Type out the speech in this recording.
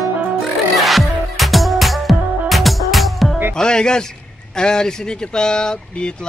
Oke guys, di sini kita di